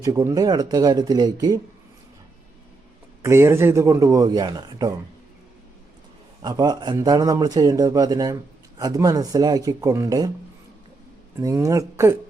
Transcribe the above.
കൊണ്ട് അടുത്ത കാര്യത്തിലേക്ക് ക്ലിയർ ചെയ്ത് കൊണ്ടുപോവുകയാണ് കേട്ടോ. അപ്പോൾ എന്താണ് നമ്മൾ ചെയ്യേണ്ടത്? അപ്പോൾ അതിനെ അത് മനസ്സിലാക്കിക്കൊണ്ട് നിങ്ങൾക്ക്.